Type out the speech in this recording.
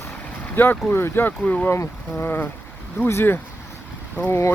Дякую, дякую вам, друзі. От.